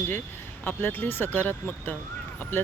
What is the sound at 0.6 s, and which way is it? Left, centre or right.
Speech, left.